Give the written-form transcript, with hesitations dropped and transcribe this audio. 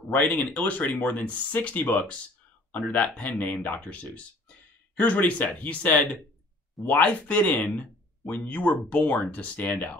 Writing and illustrating more than 60 books under that pen name, Dr. Seuss. Here's what he said. He said, "Why fit in when you were born to stand out?"